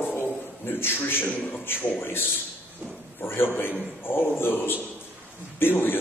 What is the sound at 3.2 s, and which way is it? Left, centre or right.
A man's voice, left.